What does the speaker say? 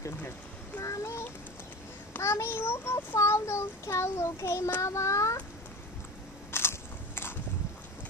In here. Mommy, Mommy, you go follow those cows, okay, Mama?